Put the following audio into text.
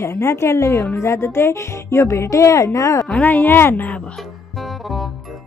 होइन। त्यसले भ्याउनु जाँदा चाहिँ यो भेटेँ होइन। होइन, यहाँ हेर्न अब।